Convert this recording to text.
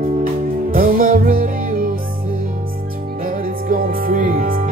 And my radio says tonight it's gonna freeze.